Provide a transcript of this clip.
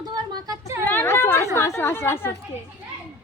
আসো আসো আসো আসো আসো।